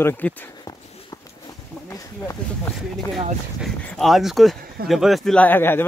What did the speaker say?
अंकित मनीष की वैसे तो फंसती है, लेकिन आज उसको जबरदस्ती लाया गया।